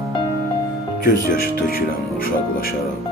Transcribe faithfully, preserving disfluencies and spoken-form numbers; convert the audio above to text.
Göz yaşı tökürəm uşaqlaşaraq.